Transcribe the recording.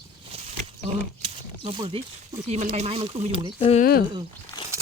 เออ ลองเปิดดิบางทีมันใบไม้มันคลุมอยู่เลย เออ เออ